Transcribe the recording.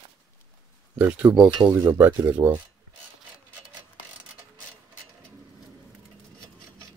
There's two bolts holding the bracket as well.